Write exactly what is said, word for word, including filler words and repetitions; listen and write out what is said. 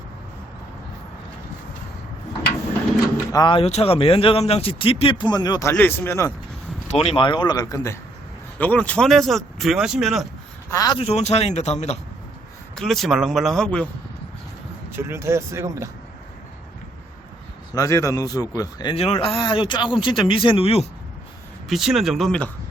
아, 요 차가 매연저감 장치 디피에프만 요 달려 있으면은 돈이 많이 올라갈 건데, 요거는 촌에서 주행하시면은 아주 좋은 차인 듯 합니다. 클러치 말랑말랑 하고요. 전륜 타이어 새 겁니다. 라지에다 누수 없고요. 엔진오일, 아, 요 조금 진짜 미세 누유 비치는 정도입니다.